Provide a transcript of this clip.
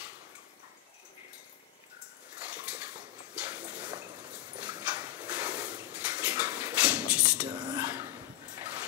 Just.